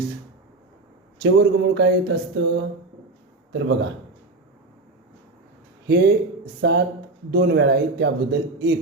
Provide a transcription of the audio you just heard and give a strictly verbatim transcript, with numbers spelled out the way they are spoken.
चे वर्गमूळ काय येत असतं? तर बघा, हे सात दोन वेळा आहे, त्याबद्दल एक.